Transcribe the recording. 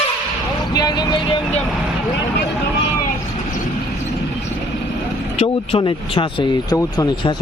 1486, 1486.